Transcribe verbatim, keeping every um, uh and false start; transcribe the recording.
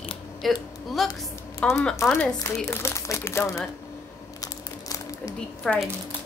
It looks, um, honestly, it looks like a donut. A deep fried.